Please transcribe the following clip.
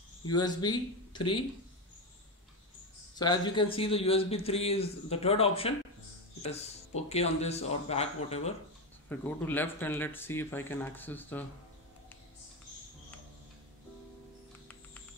USB 3. So as you can see, the USB 3 is the third option. Press OK on this or back, whatever. If I go to left and let's see if I can access the.